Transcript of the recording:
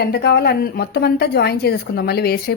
ఎంత కావాలో మొత్తం అంతా జాయిన్ చేసేసుకుందాం, మళ్ళీ వేస్ట్.